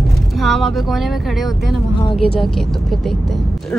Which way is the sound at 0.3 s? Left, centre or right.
Centre.